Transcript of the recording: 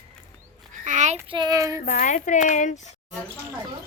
Hi friends. Bye friends.